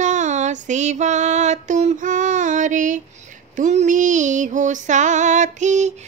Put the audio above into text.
सिवा तुम्हारे, तुम ही हो साथी।